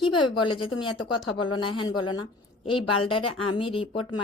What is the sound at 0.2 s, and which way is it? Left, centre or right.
A woman's voice, centre.